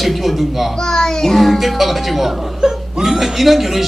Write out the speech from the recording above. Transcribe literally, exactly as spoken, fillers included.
끼우든가 우르르 데려가가지고 우리는 이런 결혼식.